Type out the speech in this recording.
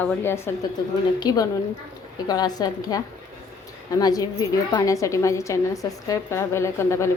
आवडले असेल तर तुम्ही नक्की बनवून एक वेळा आस्वाद घ्या. माझे व्हिडिओ पाहण्यासाठी माझे चॅनल सबस्क्राईब करा, बेल आयकॉन दाबायला.